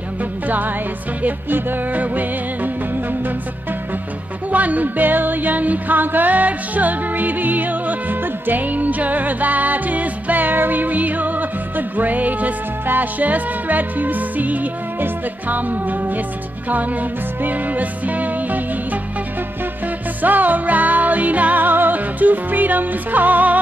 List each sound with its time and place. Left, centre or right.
0.2 s music: right
4.5 s music: right
20.2 s music: right